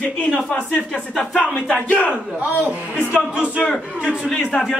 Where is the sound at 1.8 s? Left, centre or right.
Left.